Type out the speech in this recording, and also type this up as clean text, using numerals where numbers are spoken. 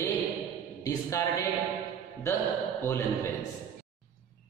They discarded the pollen grains.